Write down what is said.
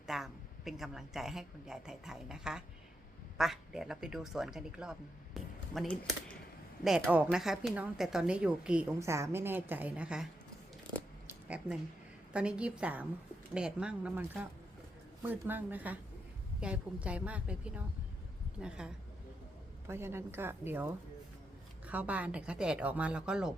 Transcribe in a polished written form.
ตามเป็นกำลังใจให้คุณยายไทยๆนะคะ ไปะเดี๋ยวเราไปดูสวนกันอีกรอบนึงวันนี้ แดดออกนะคะ พี่น้องแต่ตอนนี้อยู่กี่องศาไม่แน่ใจนะคะ แป๊บหนึ่งตอนนี้23แดดมั่งแล้วมันก็ มืดมั่งนะคะ ยายภูมิใจมากเลยพี่น้อง นะคะ เพราะฉะนั้นก็เดี๋ยว เข้าบ้านแต่ก็แดดออกมาเราก็หลบ